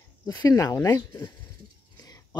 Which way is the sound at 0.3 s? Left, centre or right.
Left.